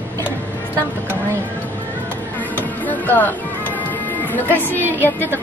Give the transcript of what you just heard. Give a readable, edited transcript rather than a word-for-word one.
スタンプかわいい。なんか昔やってた。